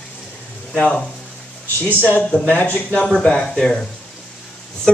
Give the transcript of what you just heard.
Now, she said the magic number back there,